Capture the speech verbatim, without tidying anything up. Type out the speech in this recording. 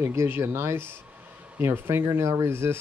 It gives you a nice, you know, fingernail resistant.